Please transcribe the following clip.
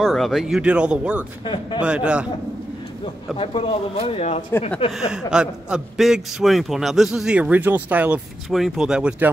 Of it. You did all the work, but I put all the money out. A big swimming pool. Now, this is the original style of swimming pool that was down.